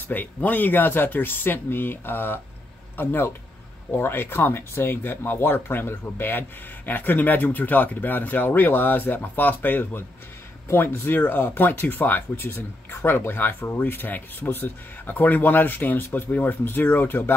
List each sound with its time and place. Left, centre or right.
0.1 s speech: left